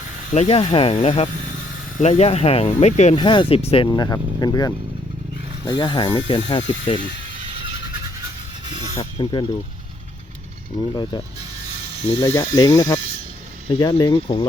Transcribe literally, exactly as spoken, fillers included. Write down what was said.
ระยะห่างนะครับ ระยะห่างไม่เกิน ห้าสิบ เซนนะครับเพื่อนๆ ระยะห่างไม่เกิน ห้าสิบ เซน นะครับเพื่อนๆดู อันนี้เราจะ อันนี้ระยะเล้งนะครับ ระยะเล้งของเรา